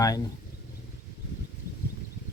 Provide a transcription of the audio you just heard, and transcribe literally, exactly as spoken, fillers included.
ายนี่